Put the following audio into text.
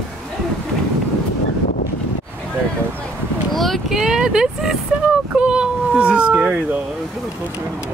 There it goes. Look at this, is so cool. This is scary though. Look at the closer.